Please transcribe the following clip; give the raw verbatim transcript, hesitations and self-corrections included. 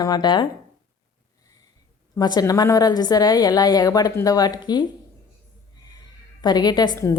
అన్నమాట. మా చిన్న మనవరాలు చూసారా ఎలా ఎగబడుతుందో, వాటికి పరిగెట్టేస్తుంది.